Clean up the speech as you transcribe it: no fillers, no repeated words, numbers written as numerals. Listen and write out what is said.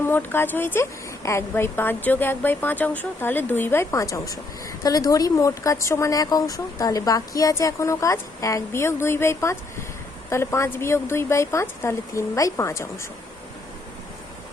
মোট কাজ হয়েছে 1/5 যোগ 1/5 অংশ, তাহলে 2/5 অংশ। তাহলে ধরি মোট কাজ সমান এক অংশ, তাহলে বাকি আছে এখনও কাজ 1 বিয়োগ 2/5, তাহলে 5 বিয়োগ 2/5, তাহলে 3/5 অংশ।